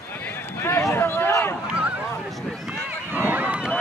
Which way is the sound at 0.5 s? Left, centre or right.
Left.